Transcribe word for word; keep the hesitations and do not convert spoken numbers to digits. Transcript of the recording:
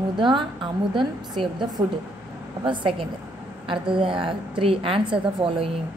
Amudha Amudhan save the food. அப்போ second. அடுத்தது three, answer the following.